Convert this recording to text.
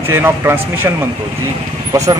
Chain of transmission म्हणतो, जी पसर.